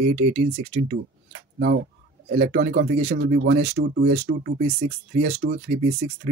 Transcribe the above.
8, 18, 16, 2. Now electronic configuration will be 1s2, 2s2, 2p6, 3s2, 3p6,